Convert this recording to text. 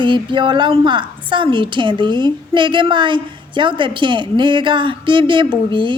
ပျော်လောက်မှစမည်ထင်သည်။နေ့ခင်းပိုင်းရောက်သဖြင့်နေကပြင်းပြင်းပူပြီ။